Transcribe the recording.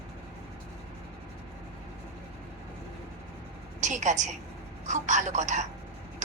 ঠিক আছে, খুব ভালো কথা।